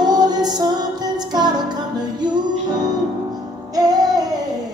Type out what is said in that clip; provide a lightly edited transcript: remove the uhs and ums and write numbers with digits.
Surely something's gotta come to you. Hey.